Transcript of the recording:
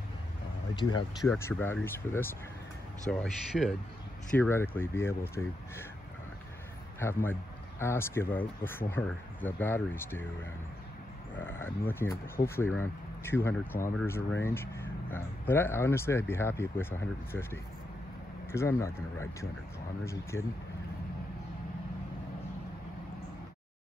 I do have two extra batteries for this, so I should theoretically be able to have my ass give out before the batteries do. And I'm looking at hopefully around 200 kilometers of range. But honestly, I'd be happy with 150, because I'm not going to ride 200 kilometers, are you kidding?